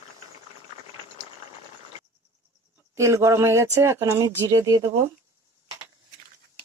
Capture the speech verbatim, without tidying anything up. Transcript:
তেল গরম হয়ে গেছে, এখন আমি জিরে দিয়ে দেবো।